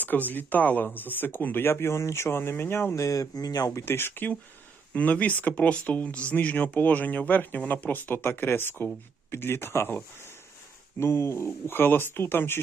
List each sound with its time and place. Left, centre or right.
0.0 s speech: left
2.9 s speech: left
3.8 s speech: left
11.0 s speech: left